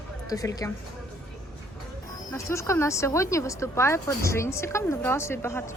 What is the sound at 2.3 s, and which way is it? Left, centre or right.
Speech, centre.